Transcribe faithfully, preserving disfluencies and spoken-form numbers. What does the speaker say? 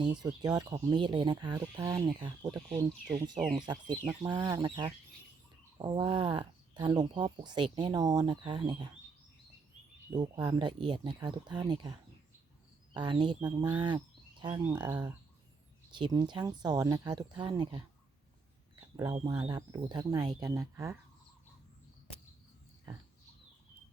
นี้สุดยอดของมีดเลยนะคะ ทุกท่านนะคะพุทธคุณสูงส่งศักดิ์สิทธิ์มากๆนะคะ เพราะว่าท่านหลวงพ่อปลุกเสกแน่นอนนะคะนี่ค่ะ ดูความละเอียดนะคะ ทุกท่านเนี่ยค่ะ ปานีตมากๆ ช่างเอ่อ ฉิมช่างสอนนะคะ ทุกท่านเนี่ยค่ะ เรามารับดูทั้งในกันนะคะ ค่ะ